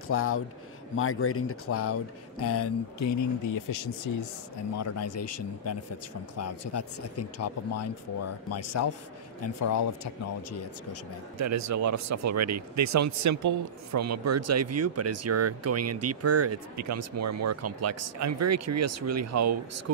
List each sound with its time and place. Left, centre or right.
0.1 s speech: left
4.7 s speech: left
11.3 s speech: right